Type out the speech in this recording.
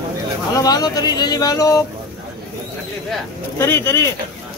હાલો વાલો તરી લેલી વાલો તરી તરી.